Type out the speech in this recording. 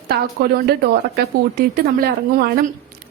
താക്കോൽ കൊണ്ട് ഡോറൊക്കെ പൂട്ടിയിട്ട് നമ്മൾ ഇറങ്ങുവാണ്.